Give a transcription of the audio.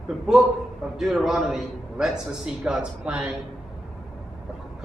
The book of Deuteronomy lets us see God's plan.